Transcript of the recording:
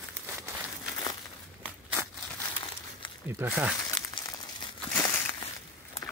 Vem pra cá.